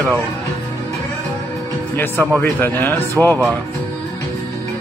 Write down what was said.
Niesamowite, nie? Słowa.